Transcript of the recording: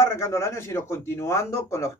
Arrancando el año, sino continuando con los